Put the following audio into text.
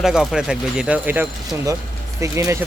টাকা অফারে থাকবে। যেটা এটা সুন্দর, সি গ্রিনের সাথে।